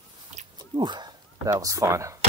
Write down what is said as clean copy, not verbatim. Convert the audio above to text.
Ooh, that was fun.